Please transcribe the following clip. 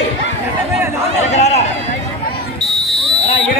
వెనకరారా.